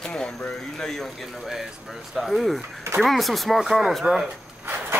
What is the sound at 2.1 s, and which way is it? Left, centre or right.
Speech, centre.